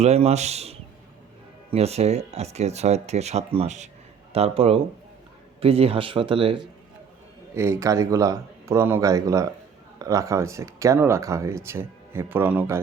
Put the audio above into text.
জুলাই মাস গেছে, আজকে 6 থেকে 7 মাস, তারপরেও পিজি হাসপাতালের এই গাড়িগুলা, পুরানো গাড়িগুলা রাখা হয়েছে। কেন রাখা হয়েছে এই পুরানো গাড়ি?